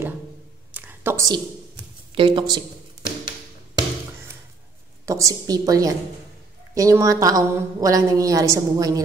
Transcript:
Toxic. They're toxic. Toxic people yan. Yan yung mga taong walang nangyayari sa buhay nila.